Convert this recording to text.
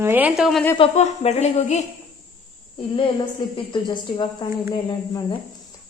ಏನೇನು ತೊಗೊಂಬಂದ್ವಿ ಪಾಪು ಬೆಡಳಿಗೆ ಹೋಗಿ? ಇಲ್ಲೇ ಎಲ್ಲೋ ಸ್ಲಿಪ್ ಇತ್ತು, ಜಸ್ಟ್ ಇವಾಗ ತಾನೇ ಇಲ್ಲೇ ಎಲ್ಲ ಇದು ಮಾಡಿದೆ.